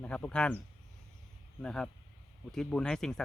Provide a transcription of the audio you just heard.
นะครับ ทุกท่าน นะครับ อุทิศบุญให้สิ่งศัก